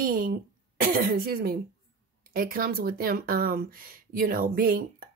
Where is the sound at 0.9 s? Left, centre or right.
Right.